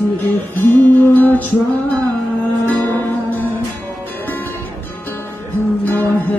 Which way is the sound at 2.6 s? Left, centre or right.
Left.